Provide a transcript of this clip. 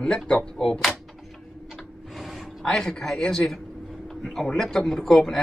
Laptop open. Eigenlijk had je eerst even een oude laptop moeten kopen.